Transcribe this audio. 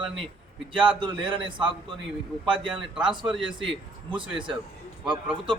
విద్యార్థులు లేరనే సాకుతోని ఉపాధ్యాయుల్ని ట్రాన్స్ఫర్ చేసి మూసివేశారు. ప్రభుత్వ.